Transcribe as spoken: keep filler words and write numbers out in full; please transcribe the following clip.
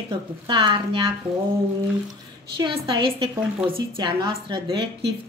Cu carnea, cu ouul și asta este compoziția noastră de chiftelie.